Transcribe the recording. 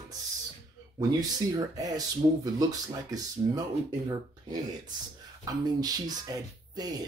When you see her ass move, it looks like it's melting in her pants. I mean, she's advanced.